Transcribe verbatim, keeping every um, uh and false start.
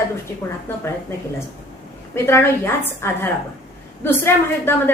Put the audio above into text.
दृष्टिकोनातनं प्रयत्न केला जातो. मित्रांनो, याच आधारावर दुसऱ्या महायुद्धामध्ये.